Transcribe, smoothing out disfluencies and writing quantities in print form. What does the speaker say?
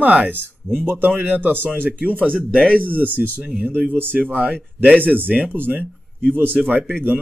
Mais. Vamos botar orientações aqui, vamos fazer 10 exercícios em renda e você vai, 10 exemplos, né? E você vai pegando.